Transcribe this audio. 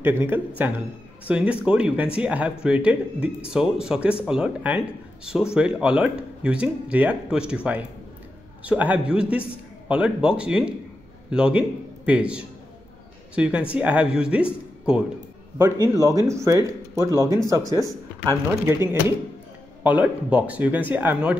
Technical Channel. So in this code you can see I have created the show success alert and show failed alert using React Toastify. So I have used this alert box in login page. So you can see I have used this code, but in login failed or login success I am not getting any alert box. You can see I am not